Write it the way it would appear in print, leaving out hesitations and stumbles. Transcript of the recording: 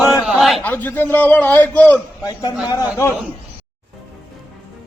अरे, जितेंद्र आव्हाड आहे कोण? पायतान मारा दोन.